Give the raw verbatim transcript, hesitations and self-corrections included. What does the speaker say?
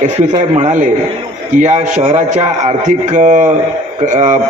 S P साहेब म्हणाले की या शहराच्या आर्थिक अ, क- अ,